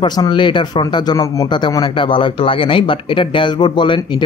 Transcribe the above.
personally এটার ফ্রন্টটার জন্য মোটা তেমন একটা ভালো একটা লাগে নাই, বাট এটা ড্যাশবোর্ড বলেন,